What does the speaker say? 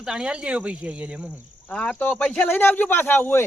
તાણી આલી દેવો પૈસા અહીંયા લે હું. હા, તો પૈસા લઈને આવજો પાછા હોય.